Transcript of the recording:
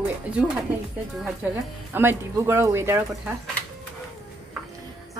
যোৰহাট আহিছে, যোৰহাট জেগা। আমাৰ ডিব্ৰুগড়ৰ ৱেডাৰৰ কথা।